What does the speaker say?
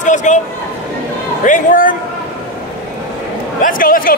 Let's go, let's go. Ringworm. Let's go, let's go.